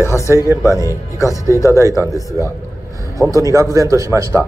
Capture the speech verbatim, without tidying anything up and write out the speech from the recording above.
発生現場に行かせていただいたんですが、本当に愕然としました。